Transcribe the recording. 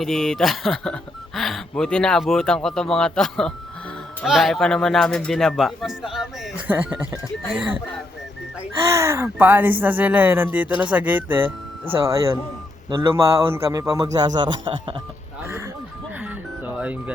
Dito. Buti na abutan ko to mga to. Ang dami pa naman namin binaba. Mas na kami. Kitay na, brother. Kitay na. Paalis na sila eh. Nandito na sa gate eh. So ayun. Nung lumaon kami pa magsasara. So ayun guys.